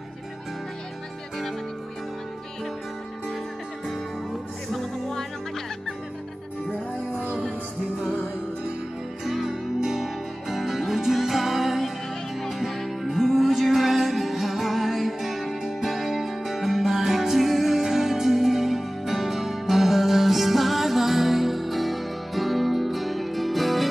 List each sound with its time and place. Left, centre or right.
9.2 s music: centre